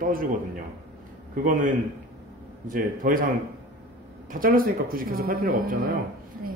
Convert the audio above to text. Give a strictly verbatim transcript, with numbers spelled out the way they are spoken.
떠주거든요. 그거는 이제 더 이상 다 잘랐으니까 굳이 계속 할 필요가 없잖아요. 네.